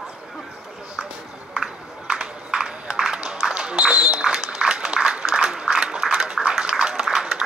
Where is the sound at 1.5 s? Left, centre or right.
Centre.